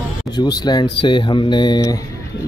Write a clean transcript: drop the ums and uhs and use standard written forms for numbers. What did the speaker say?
Juice land से हमने।